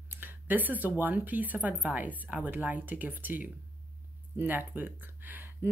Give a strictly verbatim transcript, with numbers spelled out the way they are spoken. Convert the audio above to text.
This is the one piece of advice I would like to give to you. Network.